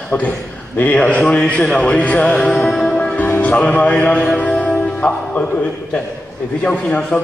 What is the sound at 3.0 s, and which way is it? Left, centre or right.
Music, left.